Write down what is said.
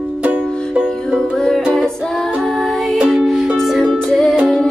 You were as I, tempted.